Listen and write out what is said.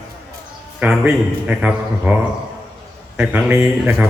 การวิ่งนะครับขอ ในครั้งนี้นะครับ